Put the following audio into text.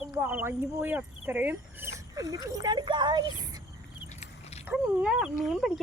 വളഞ്ഞു പോയി. അത്രയും വലിയ മീനാണ് ഗായ്സ്. അപ്പം നിങ്ങൾ മീൻ പിടിക്കാൻ.